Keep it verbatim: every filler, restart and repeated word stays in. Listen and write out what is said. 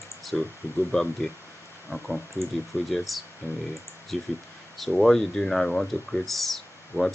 So you go back there and conclude the project in a jiffy. So what you do now, you want to create, you want.